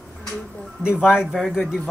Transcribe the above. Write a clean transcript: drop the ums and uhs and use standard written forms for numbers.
Divide. Very good. Divide.